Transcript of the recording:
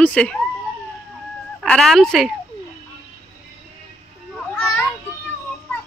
से आराम से।